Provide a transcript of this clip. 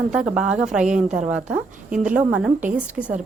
అంతా బాగా ఫ్రై అయిన తర్వాత ఇందులో మనం టేస్ట్కి